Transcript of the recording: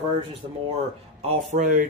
Versions, the more off-road.